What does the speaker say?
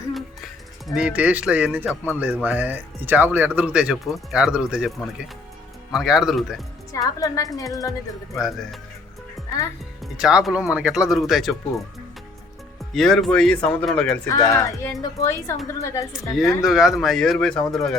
నీ టేస్ట్లో అవన్నీ చెప్పమని లేదు మా. ఈ చేపలు ఎడ దొరుకుతాయి చెప్పు, ఏడ దొరుకుతాయి చెప్పు మనకి. మనకి ఏడ దొరుకుతాయి? చేపలు అన్నాక నీళ్ళలోనే దొరుకుతాయి. అదే. ఆ? ఈ చేపలు మనకి ఎట్లా దొరుకుతాయి చెప్పు. ఏరు పోయి సముద్రంలో కలిసిద్దా? ఏందో పోయి సముద్రంలో కలిసి. ఏందో కాదు మా, ఏరు పోయి సముద్రంలో.